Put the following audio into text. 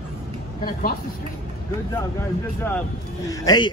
Can I cross the street? Good job, guys. Good job. Hey.